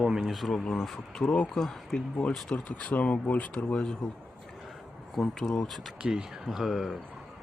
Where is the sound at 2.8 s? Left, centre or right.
Left.